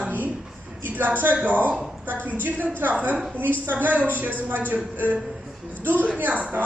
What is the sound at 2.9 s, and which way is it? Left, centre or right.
Speech, right.